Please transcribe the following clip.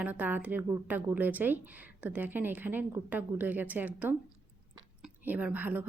তাড়াতাড়ি গুড়টা গুলে যায়। তো দেখেন এখানে গুড়টা গুলে গেছে একদম। এবার ভালো।